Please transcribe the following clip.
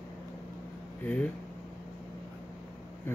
예.